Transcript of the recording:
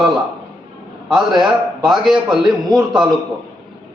ಬರಲ್ಲ. ಆದರೆ ಬಾಗೇಪಲ್ಲಿ 3 ತಾಲೂಕು.